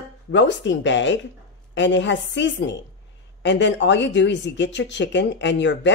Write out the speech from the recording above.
Roasting bag, and it has seasoning. And then all you do is you get your chicken and your